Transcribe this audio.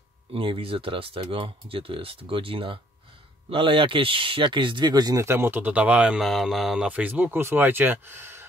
Nie widzę teraz tego, gdzie tu jest godzina. No ale jakieś 2 godziny temu to dodawałem na Facebooku, słuchajcie.